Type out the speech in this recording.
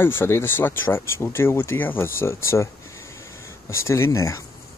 Hopefully the slug traps will deal with the others that are still in there.